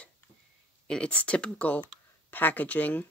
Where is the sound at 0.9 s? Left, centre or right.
Centre.